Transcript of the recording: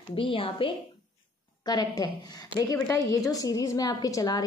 B यहाँ पे correct है। देखिए बेटा, ये जो सीरीज मैं आपके चला रही